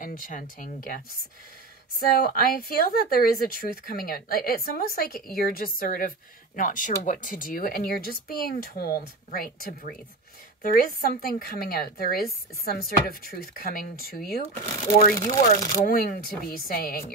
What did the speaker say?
Enchanting Gifts. So I feel that there is a truth coming out. It's almost like you're just sort of not sure what to do and you're just being told, right, to breathe. There is something coming out. There is some sort of truth coming to you, or you are going to be saying,